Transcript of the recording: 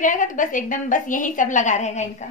रहेगा तो बस एकदम बस यही सब लगा रहेगा इनका।